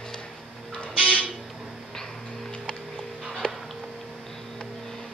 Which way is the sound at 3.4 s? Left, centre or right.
Left.